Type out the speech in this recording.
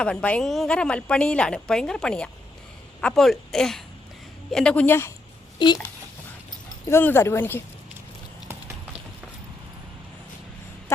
അവൻ ഭയങ്കര മൽപ്പണിയിലാണ്, ഭയങ്കര പണിയാണ്. അപ്പോൾ എന്റെ കുഞ്ഞെ ഇതൊന്ന് തരുമോ എനിക്ക്?